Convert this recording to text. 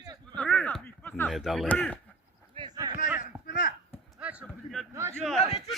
Не дали.